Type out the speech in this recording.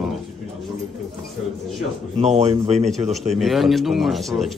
Но вы имеете в виду, что имеет Я не думаю, что.